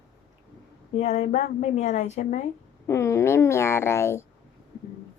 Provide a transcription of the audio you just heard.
มีอะไรบ้าง ไม่มีอะไรใช่ไหม อืมไม่มีอะไร อืม